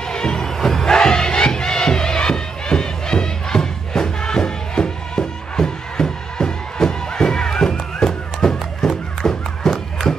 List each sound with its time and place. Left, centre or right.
0.1 s music: centre